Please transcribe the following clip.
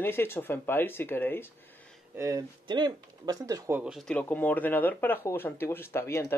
Tenéis Age of Empires si queréis. Tiene bastantes juegos, estilo, como ordenador para juegos antiguos está bien.